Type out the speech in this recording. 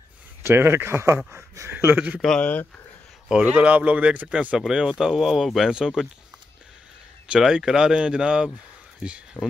Trainer का fail हो चुका है। और उधर आप लोग देख सकते हैं स्प्रे होता हुआ, वो भैंसों को चराई करा रहे हैं जनाब।